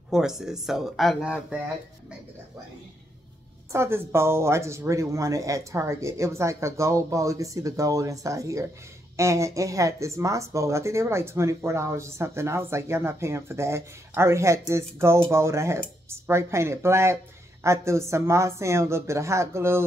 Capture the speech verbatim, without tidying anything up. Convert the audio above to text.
horses. So I love that. Maybe that way. I saw this bowl I just really wanted at Target. It was like a gold bowl. You can see the gold inside here. And it had this moss bowl. I think they were like twenty-four dollars or something. I was like, yeah, I'm not paying for that. I already had this gold bowl that I had spray painted black. I threw some moss in, a little bit of hot glue.